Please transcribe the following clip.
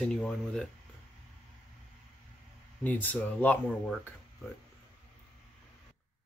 Continue on with it. Needs a lot more work, but.